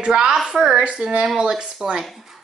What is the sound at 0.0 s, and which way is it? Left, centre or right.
A woman's voice, centre.